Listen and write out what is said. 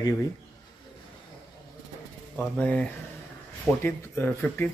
लगी हुई। और मैं 15।